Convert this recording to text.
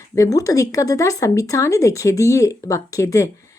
Ve burada dikkat edersen bir tane de kediyi, bak kedi.